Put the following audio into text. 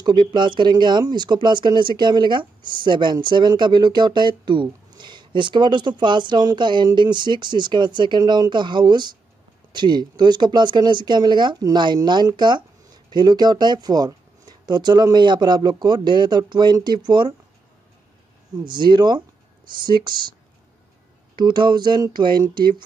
इसको भी प्लस करेंगे हम, इसको प्लस करने से क्या मिलेगा 7, 7 का वैल्यू क्या होता है 2। इसके बाद दोस्तों फर्स्ट राउंड का एंडिंग 6, इसके बाद सेकंड राउंड का हाउस 3, तो इसको प्लस करने से क्या मिलेगा 9, 9 का वैल्यू क्या होता है 4। तो चलो मैं यहाँ पर आप लोग को दे देता हूँ 24 06 2024।